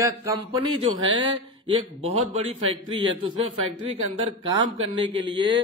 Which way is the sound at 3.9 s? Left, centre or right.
Right.